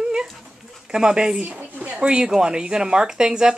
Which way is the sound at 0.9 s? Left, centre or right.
Centre.